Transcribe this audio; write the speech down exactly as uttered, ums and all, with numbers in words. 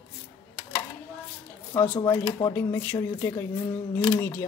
Also, while repotting, make sure you take a new, new media.